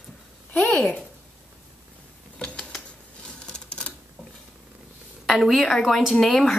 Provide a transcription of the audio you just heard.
Hey. And we are going to name her.